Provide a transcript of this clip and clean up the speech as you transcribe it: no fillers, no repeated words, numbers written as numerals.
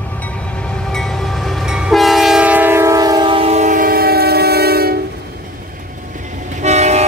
(no speech)